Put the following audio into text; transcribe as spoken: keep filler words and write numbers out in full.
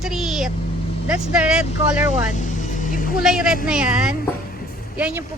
Street. That's the red color one. Yung kulay red na yan, yan yung.